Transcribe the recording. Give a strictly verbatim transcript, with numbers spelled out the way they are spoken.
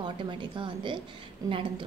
ஆட்டோமேட்டிக்காக வந்து நடந்துடும்.